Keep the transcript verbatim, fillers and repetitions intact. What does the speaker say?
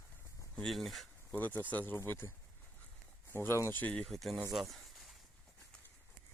Вільних, коли це все зробити. Бо вже вночі їхати назад.